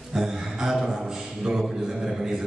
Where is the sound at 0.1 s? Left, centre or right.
Centre.